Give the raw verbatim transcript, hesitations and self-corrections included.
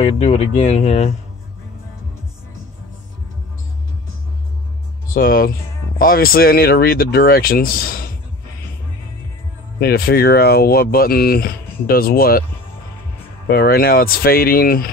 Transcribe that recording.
I can do it again here. So obviously I need to read the directions. I need to figure out what button does what. But right now it's fading.